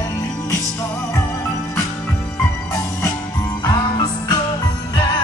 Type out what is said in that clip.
New start. I was going down.